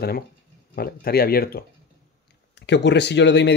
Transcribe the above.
Tenemos, ¿vale? Estaría abierto. ¿Qué ocurre si yo le doy medio?